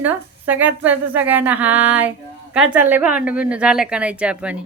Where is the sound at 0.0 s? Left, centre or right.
Centre.